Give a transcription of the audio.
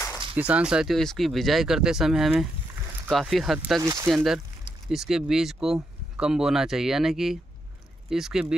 किसान साथियों, इसकी बिजाई करते समय हमें काफ़ी हद तक इसके अंदर इसके बीज को कम बोना चाहिए, यानी कि इसके बीज।